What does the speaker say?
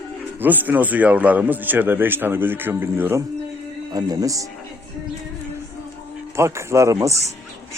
Rus finosu yavrularımız. İçeride 5 tane gözüküyor mu bilmiyorum. Annemiz. Paklarımız.